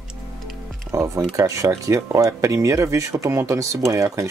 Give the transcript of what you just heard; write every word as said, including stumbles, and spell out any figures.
Ó, vou encaixar aqui. Ó, é a primeira vez que eu tô montando esse boneco, hein?